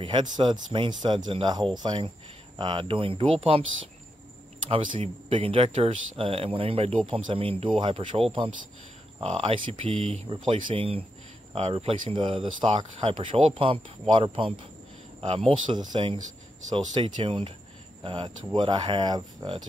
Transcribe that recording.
Head studs, main studs, and that whole thing. Doing dual pumps, obviously big injectors, and what I mean by dual pumps, I mean dual high pressure oil pumps, ICP replacing the stock high pressure oil pump, water pump, most of the things. So stay tuned to what I have to